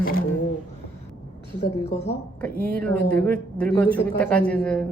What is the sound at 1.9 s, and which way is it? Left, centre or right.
Speech, centre.